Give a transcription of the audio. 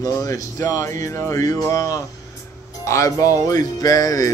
Lonely star, you know who you are. I've always been.